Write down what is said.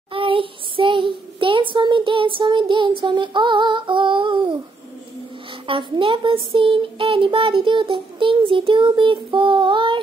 I say, dance for me, dance for me, dance for me, oh, oh. I've never seen anybody do the things you do before.